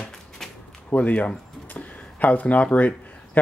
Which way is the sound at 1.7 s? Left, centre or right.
Left.